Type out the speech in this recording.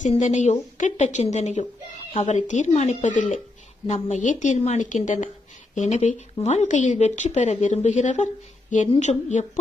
சிந்தனையோ கெட்ட சிந்தனையோ அவரை தீர்மானிப்பதில்லை, நம்மையே தீர்மானிக்கின்றன. எனவே வாழ்க்கையில் வெற்றி பெற விரும்புகிறவர் என்றும்.